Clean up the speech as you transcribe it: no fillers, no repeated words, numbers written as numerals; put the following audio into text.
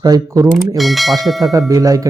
Subscribe করুন এবং পাশে থাকা বেল আইকন।